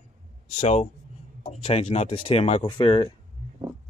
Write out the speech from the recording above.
So, changing out this 10 microfarad.